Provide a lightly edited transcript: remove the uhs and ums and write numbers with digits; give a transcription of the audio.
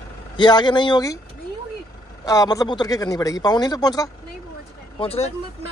ये आगे नहीं होगी, नहीं होगी। मतलब उतर के करनी पड़ेगी। पाँव नहीं तो पहुंच रहा? नहीं पहुंच रहा। पहुंच रहे?